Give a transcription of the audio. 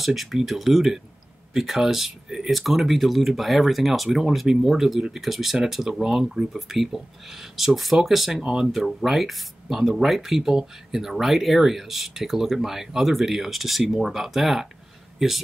Message be diluted, because it's going to be diluted by everything else. We don't want it to be more diluted because we sent it to the wrong group of people. So focusing on the right people in the right areas, take a look at my other videos to see more about that, is